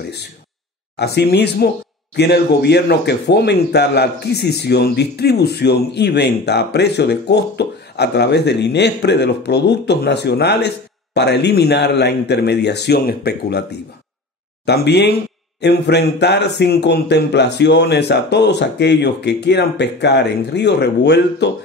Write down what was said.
Precio. Asimismo, tiene el gobierno que fomentar la adquisición, distribución y venta a precio de costo a través del INESPRE de los productos nacionales para eliminar la intermediación especulativa. También enfrentar sin contemplaciones a todos aquellos que quieran pescar en río revuelto.